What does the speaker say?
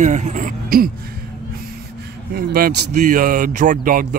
Yeah. That's the drug dog that